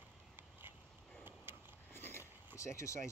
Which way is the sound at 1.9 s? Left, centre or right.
Left.